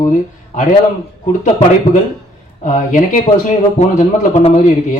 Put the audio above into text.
போது அடையாளம் கொடுத்த படைப்புகள் எனக்கே பர்சனலி ஏதோ போன ஜென்மத்தில் பண்ண மாதிரி இருக்குது.